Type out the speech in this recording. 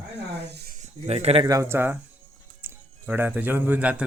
लयकड्याक जाऊचा थोडा, आता जेवण बिवून जातो.